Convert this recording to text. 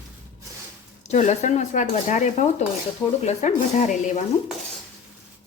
જો લસણનો સ્વાદ વધારે ભાવતો હોય તો થોડુંક લસણ વધારે લેવાનું.